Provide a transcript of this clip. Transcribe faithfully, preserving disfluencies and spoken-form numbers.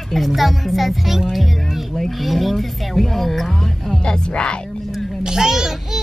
If someone says thank you, you need to say welcome. That's right.